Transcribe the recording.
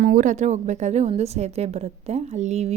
ಊರ ಹತ್ರ ಹೋಗ್ಬೇಕಾದ್ರೆ ಒಂದು ಸೇತುವೆ ಬರುತ್ತೆ. ಅಲ್ಲಿ.